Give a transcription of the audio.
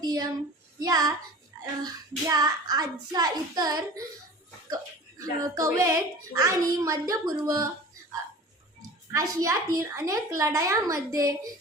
या आजचा इतर कुवैत आणि मध्यपूर्व आशियातील अनेक लढायांमध्ये.